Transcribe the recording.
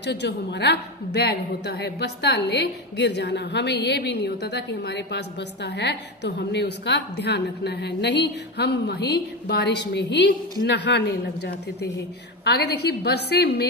जो हमारा बैग होता है, बस्ता ले गिर जाना। हमें ये भी नहीं होता था कि हमारे पास बस्ता है तो हमने उसका ध्यान रखना है, नहीं, हम वहीं बारिश में ही नहाने लग जाते थे। आगे देखिए, बरसे में।